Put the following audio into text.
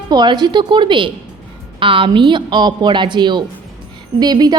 পরাজিত করবে? আমি অপরাজেয়। দেবী।